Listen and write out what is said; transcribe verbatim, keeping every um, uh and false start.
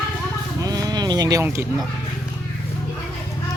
อืมมีหยังได้ของกินเนาะ.